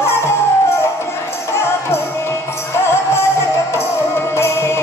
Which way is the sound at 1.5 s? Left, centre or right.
Left.